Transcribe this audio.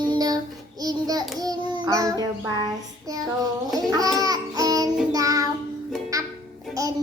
In the On the bus go up and down, up and.